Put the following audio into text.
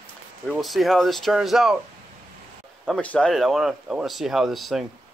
We will see how this turns out. I'm excited. I want to see how this thing